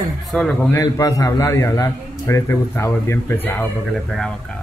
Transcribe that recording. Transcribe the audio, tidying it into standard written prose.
Solo con él pasa a hablar y hablar. Pero este Gustavo es bien pesado porque le pegaba cada.